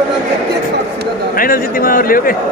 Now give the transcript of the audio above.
Final जित्ने उहाँहरूले हो के।